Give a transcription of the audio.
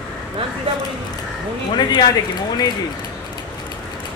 Ma'am सीधा मोनी जी। मोनी जी यहाँ देखिए, मोनी जी।